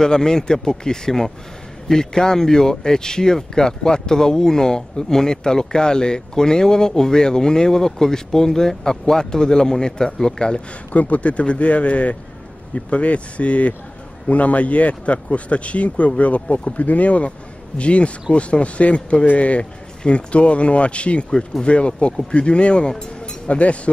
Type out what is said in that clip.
Veramente a pochissimo. Il cambio è circa 4 a 1 moneta locale con euro, ovvero un euro corrisponde a 4 della moneta locale. Come potete vedere i prezzi, una maglietta costa 5, ovvero poco più di un euro, jeans costano sempre intorno a 5, ovvero poco più di un euro. Adesso.